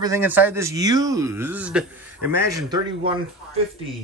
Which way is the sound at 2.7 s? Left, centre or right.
Centre.